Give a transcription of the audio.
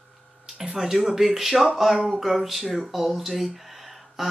If I do a big shop, I will go to Aldi.